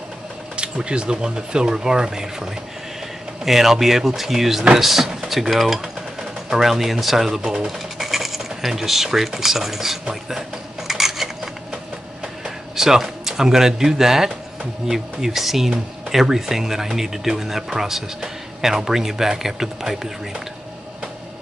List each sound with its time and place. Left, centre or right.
0.6 s speech: right; by 9.9 s centre
10.9 s a sound: centre
12.4 s speech: centre